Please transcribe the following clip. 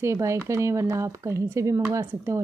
से बाय करें, वरना आप कहीं से भी मंगवा सकते हैं।